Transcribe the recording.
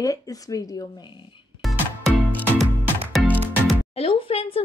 इस वीडियो में। Hello friends.